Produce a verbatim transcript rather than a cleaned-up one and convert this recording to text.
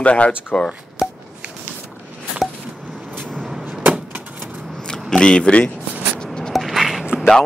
É hardcore. Livre. Dá.